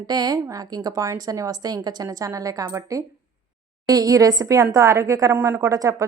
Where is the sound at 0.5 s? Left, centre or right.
Right.